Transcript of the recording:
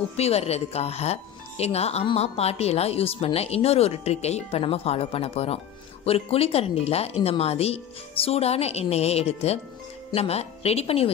உப்பி வர்றதுக்காக எங்கள் அம்மா பாட்டியெல்லாம் யூஸ் பண்ண இன்னொரு ஒரு ட்ரிக்கை இப்போ நம்ம ஃபாலோ பண்ண போகிறோம். ஒரு குழிக்கரண்டியில் இந்த மாதிரி சூடான எண்ணெயை எடுத்து நம்ம ரெடி பண்ணி.